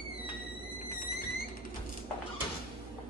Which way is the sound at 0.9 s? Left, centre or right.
Left.